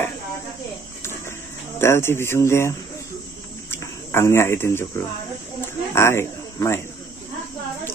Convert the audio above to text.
Da·ode bisongde angni a·e donjokro. Ai, mai.